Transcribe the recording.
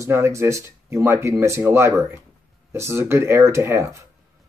Does not exist, you might be missing a library. This is a good error to have.